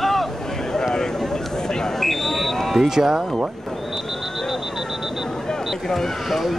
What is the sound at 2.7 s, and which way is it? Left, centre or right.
Speech, centre.